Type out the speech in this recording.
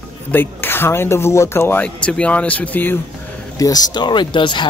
They kind of look alike, to be honest with you. The Astorre does have